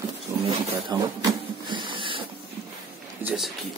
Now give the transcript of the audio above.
तो मैं दिखाता हूँ, जैसे कि।